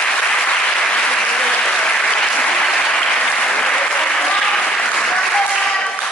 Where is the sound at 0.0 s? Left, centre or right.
Left.